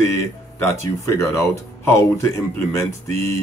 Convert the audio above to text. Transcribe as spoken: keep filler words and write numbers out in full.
Say that you figured out how to implement the